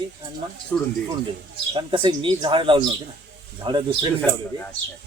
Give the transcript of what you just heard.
आणि मग सोडून दे. सोडून दिले. कारण कसं आहे, मी झाड लावले नव्हते ना, झाडं दुसऱ्याने लावले होते. अच्छा.